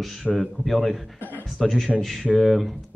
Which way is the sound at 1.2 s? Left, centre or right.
Left.